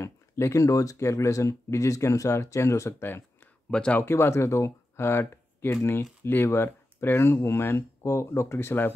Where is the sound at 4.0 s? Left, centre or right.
Left.